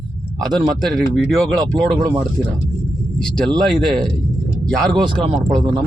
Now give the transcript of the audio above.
ಅದನ್ನು ಮತ್ತೆ ವಿಡಿಯೋಗಳು ಅಪ್ಲೋಡ್ಗಳು ಮಾಡ್ತೀರಾ. ಇಷ್ಟೆಲ್ಲ ಇದೆ, ಯಾರಿಗೋಸ್ಕರ ಮಾಡ್ಕೊಳ್ಳೋದು? ನಮ್ಮ.